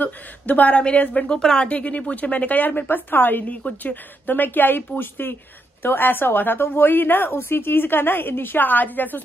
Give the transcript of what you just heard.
दोबारा मेरे हस्बैंड को पराठे क्यों नहीं पूछे? मैंने कहा यार मेरे पास था ही नहीं कुछ, तो मैं क्या ही पूछती। तो ऐसा हुआ था। तो वही ना उसी चीज का ना निशा आज जैसे।